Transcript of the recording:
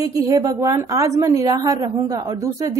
कि हे भगवान, आज मैं निराहार रहूंगा और दूसरे।